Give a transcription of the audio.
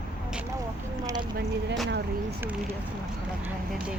ಅವರೆಲ್ಲ ವಾಕಿಂಗ್ ಮಾಡೋಕೆ ಬಂದಿದ್ರೆ, ನಾವು ರೀಲ್ಸು ವೀಡಿಯೋಸ್ ಮಾಡ್ಕೊಳಕ್ಕೆ ಬಂದಿದ್ದೀವಿ.